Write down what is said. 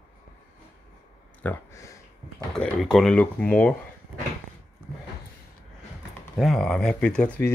Yeah. Okay, we're gonna look more. Yeah, I'm happy that we